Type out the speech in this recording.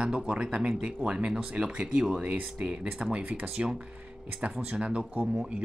Correctamente, o al menos el objetivo de esta modificación está funcionando como yo.